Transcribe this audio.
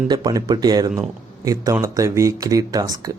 പണിപ്പെട്ടിയായിരുന്നു ഇത്തവണത്തെ weekly task.